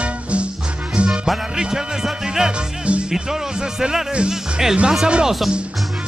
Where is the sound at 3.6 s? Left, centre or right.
Right.